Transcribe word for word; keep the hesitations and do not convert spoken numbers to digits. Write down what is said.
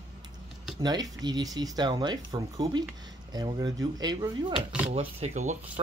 Knife, E D C style knife from Kubey, and we're gonna do a review on it. So let's take a look first.